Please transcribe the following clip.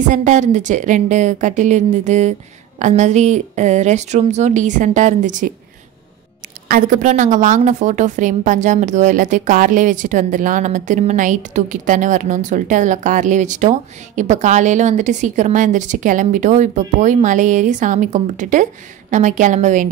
டீசெண்டாக இருந்துச்சு. 2 கட்டில் இருந்தது. அது மாதிரி ரெஸ்ட் ரூம்ஸும் டீசெண்டாக இருந்துச்சு. அதுக்கப்புறம் நாங்கள் வாங்கின ஃபோட்டோ ஃப்ரேம், பஞ்சாமிர்தம் எல்லாத்தையும் கார்லேயே வச்சுட்டு வந்துடலாம், நம்ம திரும்ப நைட்டு தூக்கிட்டு தானே வரணும்னு சொல்லிட்டு அதில் கார்லேயே வச்சுட்டோம். இப்போ காலையில் வந்துட்டு சீக்கிரமாக எந்திரிச்சு கிளம்பிட்டோம். இப்போ போய் மலை ஏறி சாமி கும்பிட்டுட்டு நம்ம கிளம்ப வேண்டிய.